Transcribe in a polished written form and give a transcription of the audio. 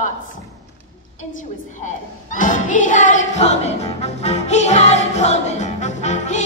Into his head. He had it coming. He had it coming. He